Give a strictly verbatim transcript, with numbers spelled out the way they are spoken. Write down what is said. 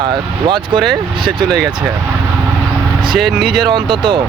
ওয়াজ করে সে চলে গেছে। সে নিজের অন্তত।